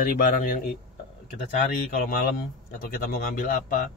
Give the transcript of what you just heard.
Barang yang kita cari kalau malam atau kita mau ngambil apa.